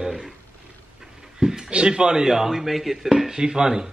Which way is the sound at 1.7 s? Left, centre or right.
Right.